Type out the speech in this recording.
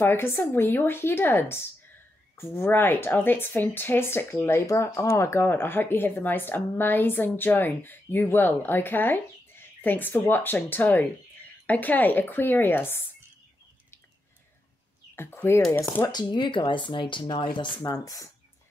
Focus on where you're headed. Great. Oh, that's fantastic, Libra. Oh, God, I hope you have the most amazing June. You will, okay? Thanks for watching too. Okay, Aquarius. Aquarius, what do you guys need to know this month?